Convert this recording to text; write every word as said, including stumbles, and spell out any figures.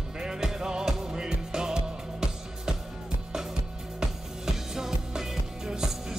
Then it always does. You don't need just to